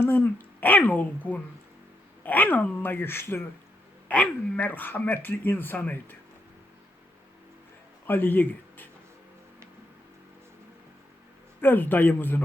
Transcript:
En olgun, en anlayışlı, en merhametli insanıydı. Ali Yigit. Öz dayımızın.